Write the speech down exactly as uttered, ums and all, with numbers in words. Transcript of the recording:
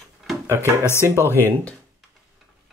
Okay, a simple hint.